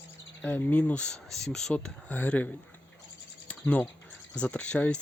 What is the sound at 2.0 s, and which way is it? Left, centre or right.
Speech, left.